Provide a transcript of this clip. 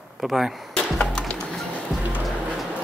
Bye-bye.